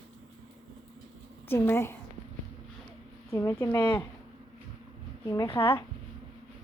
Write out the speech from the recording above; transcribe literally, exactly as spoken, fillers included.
จริงไหม จริงไหมเจ๊แม่ จริงไหมคะ?